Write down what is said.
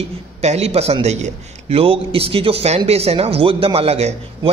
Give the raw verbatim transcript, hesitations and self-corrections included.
पहली पसंद है ये। लोग इसकी जो फ़ैन बेस है ना वो एकदम अलग है।